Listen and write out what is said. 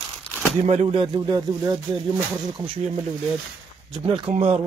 ديما الأولاد الأولاد الأولاد. اليوم نخرج لكم شوية من الأولاد، جبنا لكم.